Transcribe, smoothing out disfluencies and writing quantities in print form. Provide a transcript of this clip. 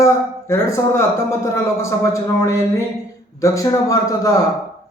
2019ರ ಲೋಕಸಭಾ ಚುನಾವಣೆಯಲ್ಲಿ ದಕ್ಷಿಣ ಭಾರತದ